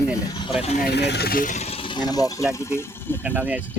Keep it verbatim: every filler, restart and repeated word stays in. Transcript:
തന്നെയല്ലേ. കുറേ സമയം അതിനെ എടുത്തിട്ട് അങ്ങനെ ബോക്സിലാക്കിയിട്ട് നിൽക്കണ്ടെന്ന് വിചാരിച്ചിട്ട്.